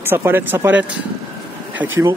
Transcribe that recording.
Sa palette, sa palette. Hakimo.